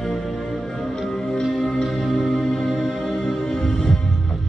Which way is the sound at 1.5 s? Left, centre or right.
Centre.